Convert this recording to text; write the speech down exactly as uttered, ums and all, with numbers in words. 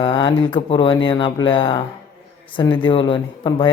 अनिल कपूरवाणी आणि आपल्या सनी देओलवाणी. पण भाई.